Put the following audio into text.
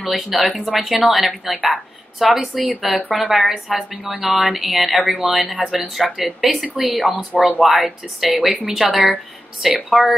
In relation to other things on my channel and everything like that. So obviously the coronavirus has been going on and everyone has been instructed basically almost worldwide to stay away from each other, stay apart.